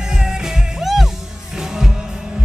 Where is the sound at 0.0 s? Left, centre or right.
Centre.